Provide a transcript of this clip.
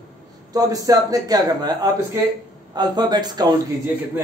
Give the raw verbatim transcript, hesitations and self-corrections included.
तो अब इससे आपने क्या करना है, आप इसके अल्फाबेट्स काउंट कीजिए कितने।